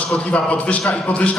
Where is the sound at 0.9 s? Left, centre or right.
Left.